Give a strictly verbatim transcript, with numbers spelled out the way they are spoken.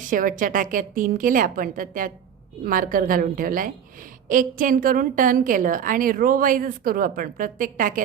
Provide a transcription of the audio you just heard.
शेवटच्या टाक्यात तीन केले आपण, तर त्यात मार्कर घालून ठेवला आहे. एक चेन करून टर्न केलं आणि रो वाईजच करू आपण प्रत्येक टाक्यात.